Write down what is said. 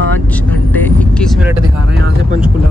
5 घंटे 21 मिनट दिखा रहे हैं यहाँ से पंचकुला।